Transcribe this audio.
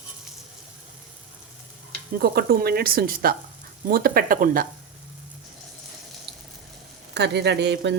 ఇంకొక 2 మినిట్స్ ఉంచుతా మూత పెట్టకుండా. కర్రీ రెడీ అయిపోయింది.